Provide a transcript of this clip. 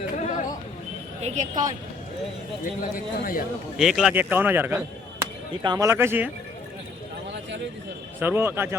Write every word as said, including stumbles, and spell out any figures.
एक एकावन्न. एक लाख एकावन्न हजार का? ही कामाला कशी आहे? सर्व का?